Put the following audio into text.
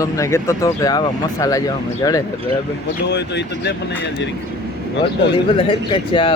તમને કહેતો હતો કે આવા મસાલા જેવામાં જડે છે, બરાબર. બધો હોય તો એ તો દે મને યાર જરીક. તો એ બધા હરખા જ છે. આ.